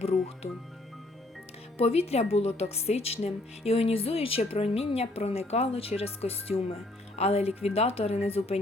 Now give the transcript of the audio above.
Брухту. Повітря було токсичним, іонізуюче проміння проникало через костюми, але ліквідатори не зупинялися.